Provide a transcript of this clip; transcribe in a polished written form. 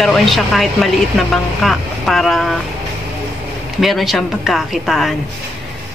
Meron siya kahit maliit na bangka para meron siyang pagkakitaan.